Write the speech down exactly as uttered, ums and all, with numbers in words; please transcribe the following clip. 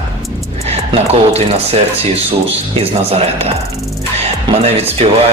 Наколотий на серці Ісус із Назарета. Мене відспіває.